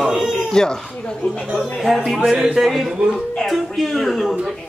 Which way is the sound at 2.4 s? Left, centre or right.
Centre.